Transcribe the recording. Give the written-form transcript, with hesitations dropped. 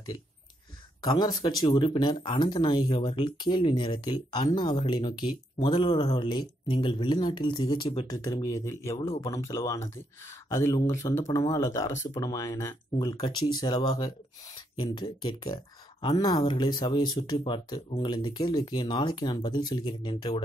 காங்கிரஸ் கட்சி உறுப்பினர் அனந்தநாயகி அவர்கள் கேள்வி நேரத்தில் அண்ணா அவர்களை நோக்கி, முதல்வர் அவர்களே, நீங்கள் வெளிநாட்டில் சிகிச்சை பெற்று திரும்பியதில் எவ்வளவு பணம் செலவானது? அதில் உங்கள் சொந்த பணமா அல்லது அரசு பணமா என உங்கள் கட்சி செலவாக என்று கேட்க, அண்ணா அவர்களை சபையை சுற்றி பார்த்து, உங்கள் இந்த கேள்விக்கு நாளைக்கு நான் பதில் சொல்கிறேன் என்று.